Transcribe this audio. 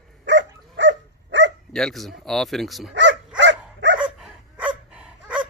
Gel kızım. Aferin kızıma.